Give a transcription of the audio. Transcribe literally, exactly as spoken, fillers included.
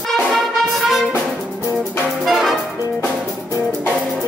(no speech)